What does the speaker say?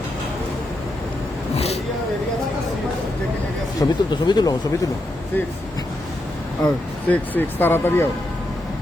ছবি তুলতো, ছবি তুলো, ছবি তুলো। 6 6 6, তাড়াতাড়ি আও।